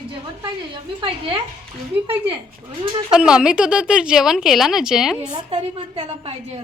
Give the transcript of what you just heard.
जेवण पाहिजे, यमी पाहिजे, यमी पाहिजे म्हणूनच. पण मम्मी, तुझं तर जेवण केला ना जेम्स? केला तरी पण त्याला पाहिजे.